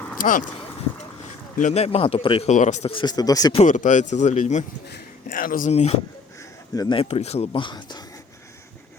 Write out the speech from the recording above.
От. Людей багато приїхало, раз таксисти досі повертаються за людьми. Я розумію, людей приїхало багато.